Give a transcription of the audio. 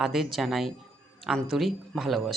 তাদের জানাই আন্তরিক ভালোবাসা।